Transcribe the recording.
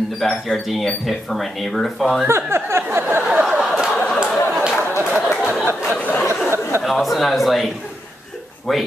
The backyard digging a pit for my neighbor to fall into. And all of a sudden I was like, wait.